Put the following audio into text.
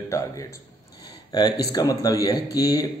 Targets. इसका मतलब यह है कि